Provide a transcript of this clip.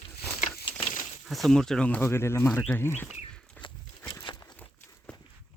हा समोरच्या डोंगरावर गेलेला मार्ग आहे.